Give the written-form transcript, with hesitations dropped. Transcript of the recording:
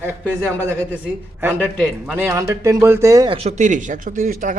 এক পেজে আমরা দেখাইতেছি 110, মানে 110 বলতে 130, 130 টাকা।